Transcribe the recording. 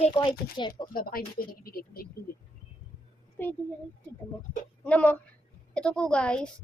Ko kay teacher ko. Baka hindi pwedeng ibigay kulay blue eh. Pwede yan. Tignan mo. Tignan mo. Ito po, guys.